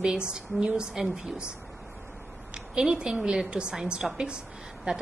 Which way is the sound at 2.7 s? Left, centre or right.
Centre.